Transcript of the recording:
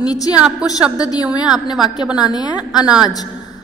नीचे आपको शब्द दिए हुए हैं, आपने वाक्य बनाने हैं। अनाज।